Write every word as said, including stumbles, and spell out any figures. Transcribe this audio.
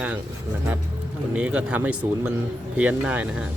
างนะครับตัวนี้ก็ทำให้ศูนย์มันเพี้ยนได้นะฮะ